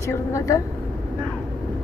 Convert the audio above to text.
Children like that? No.